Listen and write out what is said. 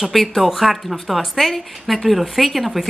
Το χάρτινο αυτό αστέρι να εκπληρωθεί και να βοηθήσει.